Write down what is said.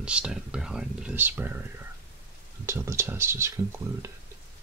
Stand behind this barrier until the test is concluded.